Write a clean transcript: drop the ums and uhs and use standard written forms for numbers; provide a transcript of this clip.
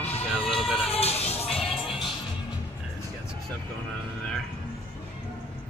Got a little bit of, it's got some stuff going on in there.